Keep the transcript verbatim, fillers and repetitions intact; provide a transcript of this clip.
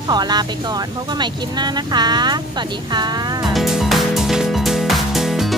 ขอลาไปก่อนพบกันใหม่คลิปหน้านะคะ สวัสดีค่ะ